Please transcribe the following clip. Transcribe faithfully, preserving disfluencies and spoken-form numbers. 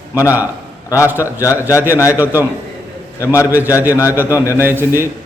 మన రాష్ట్ర జా- జాతీయ నాయకత్వం, ఎంఆర్పిఎస్ జాతీయ నాయకత్వం నిర్ణయించింది.